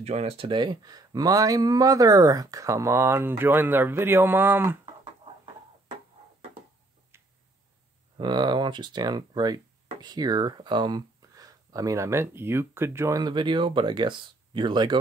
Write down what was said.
Join us today. My mother! Come on, join our video, Mom. Why don't you stand right here? I mean, I meant you could join the video, but I guess your Lego.